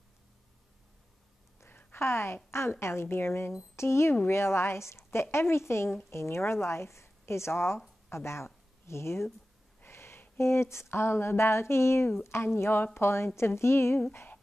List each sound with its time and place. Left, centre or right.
1.7 s a woman's voice: left
9.8 s a sound: left
10.4 s speech: left